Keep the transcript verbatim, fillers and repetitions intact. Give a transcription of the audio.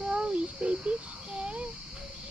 Always baby.